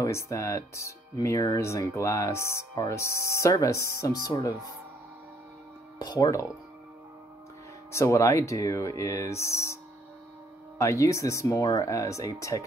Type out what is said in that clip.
Is that mirrors and glass serve as some sort of portal. So what I do is I use this more as a